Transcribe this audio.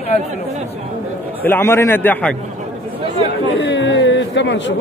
الاعمار هنا قد إيه يا حاج؟ 8 شهور.